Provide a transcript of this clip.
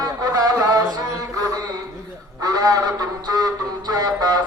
कुणाला घडी पुराण तुमचे तुमच्या.